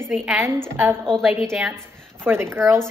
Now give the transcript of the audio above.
The end of Old Lady Dance for the girls.